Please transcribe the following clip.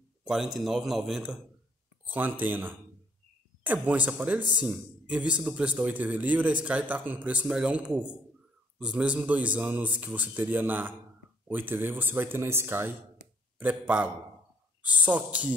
R$ 49,90 com antena. É bom esse aparelho? Sim. Em vista do preço da Oi TV Livre, a Sky está com um preço melhor um pouco. Os mesmos 2 anos que você teria na Oi TV, você vai ter na Sky pré-pago. Só que